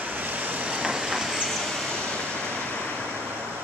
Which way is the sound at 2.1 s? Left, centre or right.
Centre.